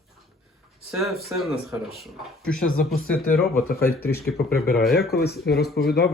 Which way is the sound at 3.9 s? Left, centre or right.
Left.